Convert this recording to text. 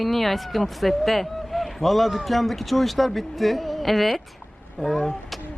Oynuyor aşkım pusette. Vallahi dükkandaki çoğu işler bitti. Evet.